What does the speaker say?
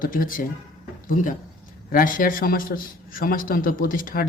উত্তরটি হচ্ছে ভূমিকা। রাশিয়ার সমাজতন্ত্র প্রতিষ্ঠার।